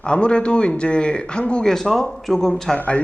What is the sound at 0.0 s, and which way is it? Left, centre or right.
Speech, left.